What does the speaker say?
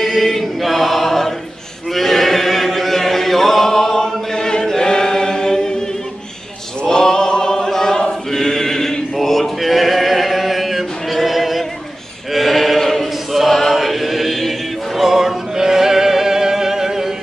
Vingar flyger jag med dig. Svala flyg mot hemmet, hälsa ifrån mig.